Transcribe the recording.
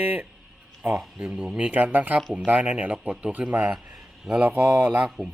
อ๋อลืมดูมีการตั้งค่าปุ่มได้นะเนี่ยเรากดตัวขึ้นมา แล้วเราก็ลากปุ่ม